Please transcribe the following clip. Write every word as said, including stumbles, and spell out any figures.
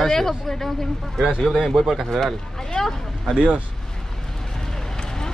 Dejo porque tengo que ir. Gracias, yo también voy por Catedral. Adiós. Adiós.